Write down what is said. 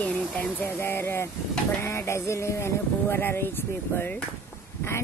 Any times either foreigner doesn't live any poor or rich people. And.